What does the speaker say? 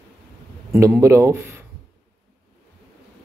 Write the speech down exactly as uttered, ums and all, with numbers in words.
Number of.